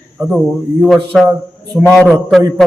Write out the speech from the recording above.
ಅದು ಈ ವರ್ಷ ಸುಮಾರು 10-20.